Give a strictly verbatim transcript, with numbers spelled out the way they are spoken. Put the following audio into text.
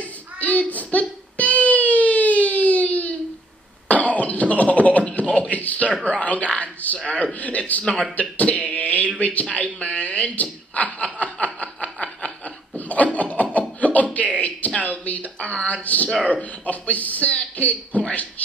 It's the tail. Oh, no, no, it's the wrong answer. It's not the tail which I meant. Okay, tell me the answer of my second question.